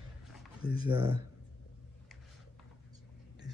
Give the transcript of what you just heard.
There's